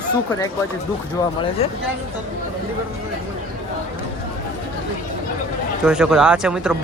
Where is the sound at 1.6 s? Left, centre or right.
Centre.